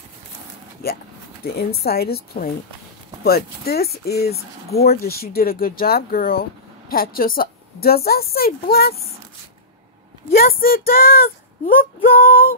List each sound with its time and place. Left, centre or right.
1.4 s speech: left
10.3 s speech: left